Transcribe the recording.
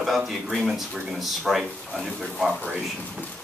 About the agreements we're going to strike on nuclear cooperation.